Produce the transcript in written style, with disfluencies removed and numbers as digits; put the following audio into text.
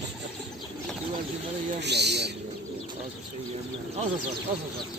Güvercinlere yem ver, yem, yem, yem. Az bir şey yemle. Az az at, az az at.